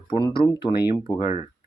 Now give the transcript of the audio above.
பொன்றும் துணையும் புகழ்.